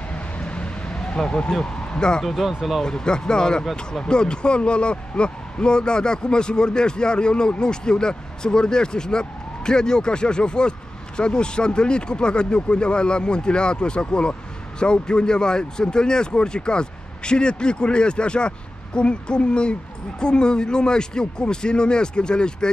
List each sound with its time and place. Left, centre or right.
0.1 s vehicle: left
2.4 s speech: centre
2.8 s a man's voice: centre